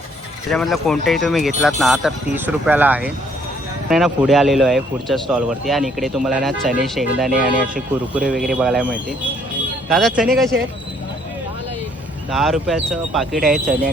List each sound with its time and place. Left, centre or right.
0.5 s a man's voice: centre
7.3 s speech: right
8.1 s a man's voice: centre
12.3 s a man's voice: centre